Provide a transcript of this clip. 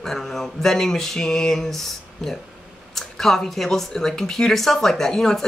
I don't know, vending machines, you know, coffee tables, like computer stuff like that. You know,